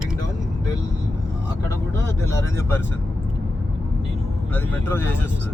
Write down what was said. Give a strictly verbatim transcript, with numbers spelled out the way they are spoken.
Down they'll అక్కడ కూడా they'll arrange person. నేను అది మెట్రో చేసేస్తుంది.